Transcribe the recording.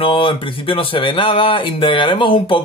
No, en principio no se ve nada. Indagaremos un poco.